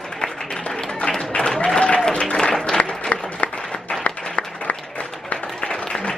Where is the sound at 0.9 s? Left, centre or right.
Left.